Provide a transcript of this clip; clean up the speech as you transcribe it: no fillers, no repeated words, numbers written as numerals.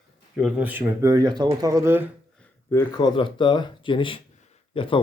Gördüyünüz kimi böyük yataq otağıdır. Böyük kvadratda geniş yataq.